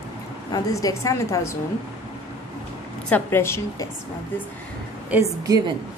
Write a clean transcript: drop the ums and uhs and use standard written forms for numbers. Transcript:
Now this dexamethasone suppression test. Now this is given.